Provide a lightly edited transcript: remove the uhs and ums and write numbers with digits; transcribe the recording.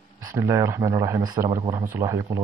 بسم الله الرحمن الرحيم. السلام عليكم ورحمة الله، حياكم الله.